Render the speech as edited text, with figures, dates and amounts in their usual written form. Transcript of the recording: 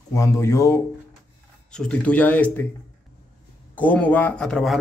Cuando yo sustituya este, cómo va a trabajar.